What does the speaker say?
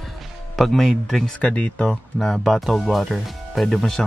Pag may drinks ka dito na bottled water, pwede mo siyang